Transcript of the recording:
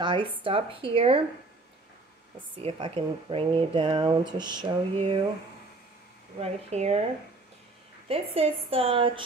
Diced up here. Let's see if I can bring you down to show you right here. This is the